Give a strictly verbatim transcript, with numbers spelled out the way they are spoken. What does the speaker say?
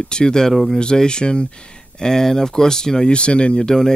to that organization. And, of course, you know, you send in your donation.